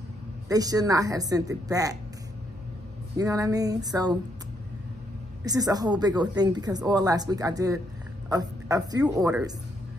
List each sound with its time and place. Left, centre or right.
0.5 s a woman's voice: centre
3.2 s a woman's voice: centre
5.4 s a woman's voice: centre